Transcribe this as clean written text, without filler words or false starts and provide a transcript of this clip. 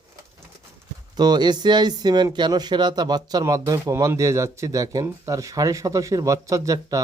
তো ACI cement কেন সেরা তা বাচ্চার মাধ্যমে প্রমাণ দিয়ে যাচ্ছি। দেখেন তার 87.5-এর বাচ্চার যে একটা